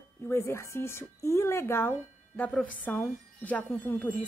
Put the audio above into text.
E o exercício ilegal da profissão de acupunturista.